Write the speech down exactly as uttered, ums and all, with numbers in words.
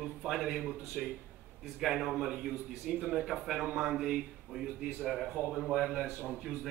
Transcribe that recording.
Finally able to say, this guy normally used this internet cafe on Monday, or use this uh, open wireless on Tuesday.